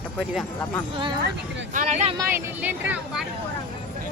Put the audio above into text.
பொரி வாங்கலாமா? அதனால அம்மா என்ன இல்லைன்ற அவங்க பாட்டுக்கு போறாங்க.